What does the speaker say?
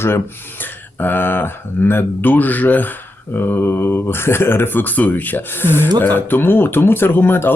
Не дуже рефлексуюча. Ну, так. Тому це аргумент, але.